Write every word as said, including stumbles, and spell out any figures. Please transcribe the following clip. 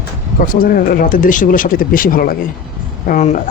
কক্সবাজারের রাতের দৃশ্যগুলো সবচেয়ে বেশি ভালো লাগে, কারণ।